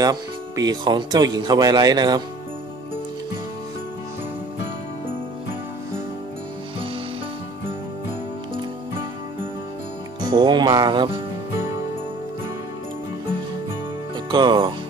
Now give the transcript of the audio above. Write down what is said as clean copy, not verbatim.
ครับปีกของเจ้าหญิงทไวไลท์นะครับ โค้งมาครับ แล้วก็